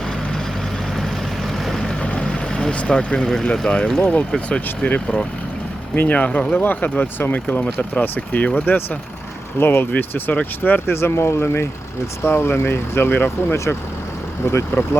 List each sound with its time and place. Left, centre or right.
1.6 s boat: centre
2.0 s speech: centre
4.4 s speech: left
9.6 s speech: left
10.9 s speech: left
14.4 s speech: left